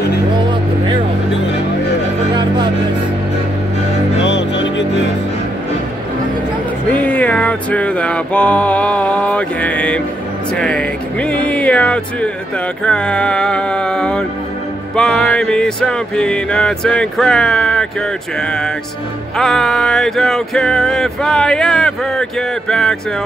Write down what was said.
Roll up the barrel. Doing it. I forgot about this. Oh, I'm trying to get this. Me out to the ball game. Take me out to the crowd. Buy me some peanuts and Cracker Jacks. I don't care if I ever get back to.